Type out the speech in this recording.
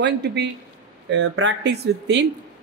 Going to be practice with the